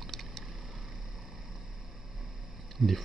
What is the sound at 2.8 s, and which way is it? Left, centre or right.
Speech, centre.